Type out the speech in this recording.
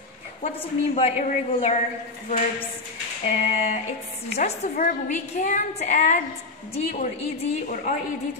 What does it mean by irregular verbs? It's just a verb we can't add D or ED or IED.